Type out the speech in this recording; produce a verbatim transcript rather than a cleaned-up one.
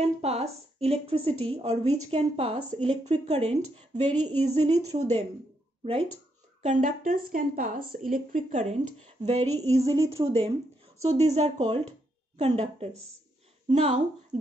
Can pass electricity or which can pass electric current very easily through them, right? Conductors can pass electric current very easily through them. So these are called conductors. Now